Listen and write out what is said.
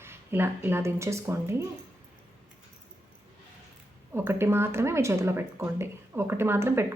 ఇలా ఇలా దించేసుకోండి. ఒకటి మాత్రమే మీ చేతిలో పెట్టుకోండి, ఒకటి మాత్రం.